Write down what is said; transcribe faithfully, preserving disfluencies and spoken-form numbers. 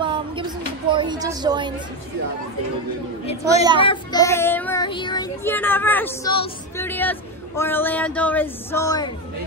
Um, give him some support. He just joined. It's my yeah. birthday, and we're here in Universal Studios Orlando Resort.